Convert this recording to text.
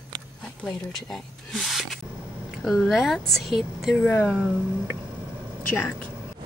Like later today. Let's hit the road, Jack.